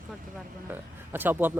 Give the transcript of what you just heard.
করতে পারবো না। আচ্ছা আপু, আপনার।